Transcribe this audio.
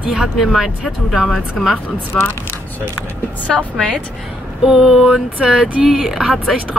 Die hat mir mein Tattoo damals gemacht und zwar Selfmade. Selfmade. Und die hat es echt drauf.